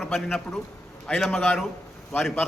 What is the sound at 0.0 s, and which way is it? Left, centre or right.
A man's voice, centre.